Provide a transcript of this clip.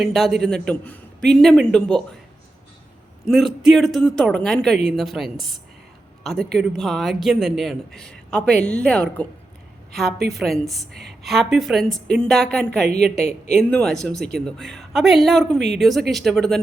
മിണ്ടാതിരുന്നിട്ടും പിന്നെ മിണ്ടുമ്പോൾ നിർത്തിയെടുത്തുനിന്ന് തുടങ്ങാൻ കഴിയുന്ന ഫ്രണ്ട്സ്, അതൊക്കെ ഒരു ഭാഗ്യം തന്നെയാണ്. അപ്പോൾ എല്ലാവർക്കും happy friends, happy friends ഉണ്ടാക്കാൻ കഴിയട്ടെ എന്നും ആശംസിക്കുന്നു. അപ്പോൾ എല്ലാവർക്കും വീഡിയോസൊക്കെ ഇഷ്ടപ്പെടുന്നുണ്ട്.